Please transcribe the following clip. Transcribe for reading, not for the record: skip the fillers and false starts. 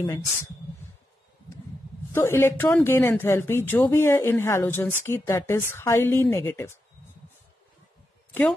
Elements. तो electron gain enthalpy जो भी है इन हैलोजन्स की, that is highly negative. क्यों?